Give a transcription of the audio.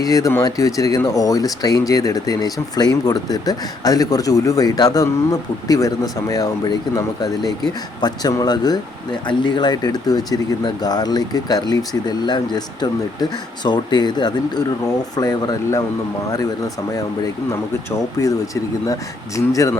ചെയ്ത് മാറ്റി വെച്ചിരിക്കുന്ന ഓയിൽ സ്ട്രെയിൻ ചെയ്തെടുത്തതിന് ശേഷം ഫ്ലെയിം കൊടുത്തിട്ട് അതിൽ കുറച്ച് ഉലുവയിട്ട് അതൊന്ന് പൊട്ടി വരുന്ന സമയമാകുമ്പോഴേക്കും നമുക്കതിലേക്ക് പച്ചമുളക്, അല്ലികളായിട്ട് എടുത്ത് വെച്ചിരിക്കുന്ന ഗാർലിക്, കറി ലീവ്സ് ഇതെല്ലാം ജസ്റ്റ് ഒന്നിട്ട് സോട്ട് ചെയ്ത് അതിന്റെ ഒരു റോ ഫ്ലേവർ എല്ലാം ഒന്ന് മാറി വരുന്ന സമയമാകുമ്പോഴേക്കും നമുക്ക് ചോപ്പ് ചെയ്ത് വെച്ചിരിക്കുന്ന ജിഞ്ചർ.